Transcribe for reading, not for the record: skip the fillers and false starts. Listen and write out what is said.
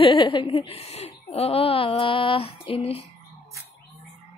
Oh alah, ini.